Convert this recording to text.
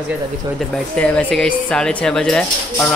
अभी थोड़ी देर बैठते हैं। वैसे गाइस 6:30 बज रहा है और।